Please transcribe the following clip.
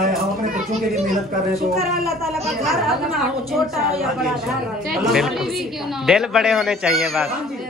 हम अपने बच्चों के लिए मेहनत कर रहे हैं, तो शुक्र अल्लाह ताला का घर अपना हो, छोटा हो या बड़ा घर। बिल्कुल, दिल बड़े होने चाहिए बस।